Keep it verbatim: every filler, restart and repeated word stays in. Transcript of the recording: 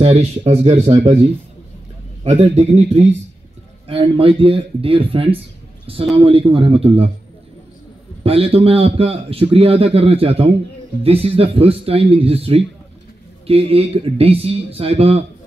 Sarish Asghar Sahiba ji, other dignitaries and my dear dear friends, अस्सलाम वालेकुम वरहमतुल्लाह। पहले तो मैं आपका शुक्रिया अदा करना चाहता हूँ। This is the first time in history कि एक डीसी साहिबा।